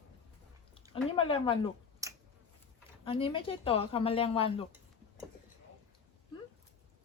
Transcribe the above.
อันนี้แมลงวันลูก อันนี้ไม่ใช่ต่อค่ะแมลงวันลูก